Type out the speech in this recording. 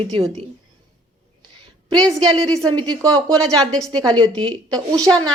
होती. Press gallery समिती कोणाच्या अध्यक्षतेखाली होती? तर उषा.